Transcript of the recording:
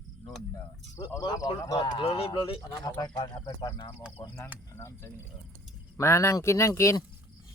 รุ่นเนอะ เอาน้ำออก เบลอรีบเบลอรี เอาไปก่อนเอาไปก่อน น้ำออกก่อนนั้นน้ำใส่นี่เออ มานั่งกินนั่งกิน